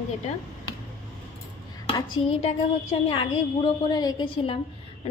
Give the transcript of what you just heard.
যেটা। আর চিনিটাকে হচ্ছে আমি আগেই গুঁড়ো করে রেখেছিলাম।